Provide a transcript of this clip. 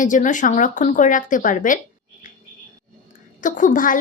জন্য সংরক্ষণ করে রাখতে পারবেন। তো খুব ভালো।